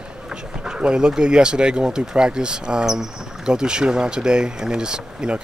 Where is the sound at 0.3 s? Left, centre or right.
Centre.